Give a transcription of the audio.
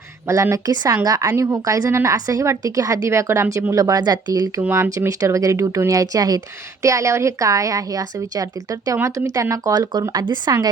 मला नक्कीच सांगा. आणि हो, काही जणांना असंही वाटते की हा दिव्याकडं आमचे मुलं बाळ जातील किंवा आमचे मिस्टर वगैरे ड्युटीहून यायचे आहेत, ते आल्यावर हे काय आहे असं विचारतील, तर तेव्हा तुम्ही त्यांना कॉल करून आधीच सांगायचं.